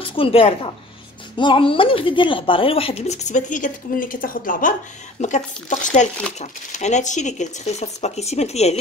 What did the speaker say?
تكون باردة. ما عمرني غادي ندير العبار، غير واحد البنت كتبت لي قالت لكم ملي كتاخذ العبار ما كتصدقش لها الكيكه. أنا هادشي اللي قلت، خديت هاد السباكيتي بانت ليا.